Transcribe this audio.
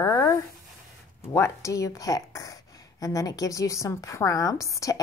What do you pick? And then it gives you some prompts to